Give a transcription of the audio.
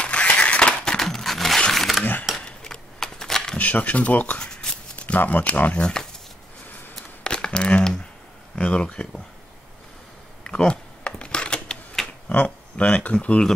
Instruction book. Not much on here. And a little cable. Cool. Oh, then it concludes the